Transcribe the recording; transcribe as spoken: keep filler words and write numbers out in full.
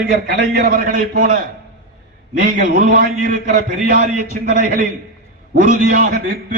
கலைஞர் அவர்களைப் போல நீங்கள் உள்வாங்கி இருக்கிற பெரியாரிய சிந்தனைகளில் உறுதியாக நின்று.